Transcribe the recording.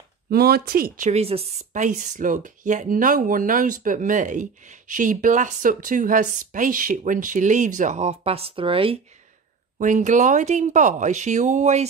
My teacher is a space slug, yet no one knows but me. She blasts up to her spaceship when she leaves at 3:30. When gliding by, she always